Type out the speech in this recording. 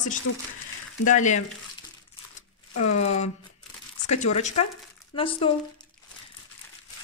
Штук. Далее скатерочка на стол.